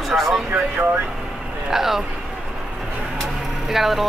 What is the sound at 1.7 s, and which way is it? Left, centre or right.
Speech, centre.